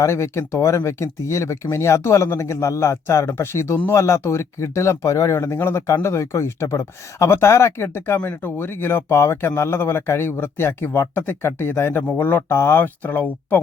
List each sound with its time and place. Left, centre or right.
0.0 s speech: left
7.3 s a man's voice: left